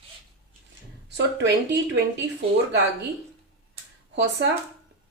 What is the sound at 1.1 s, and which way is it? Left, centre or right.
Speech, right.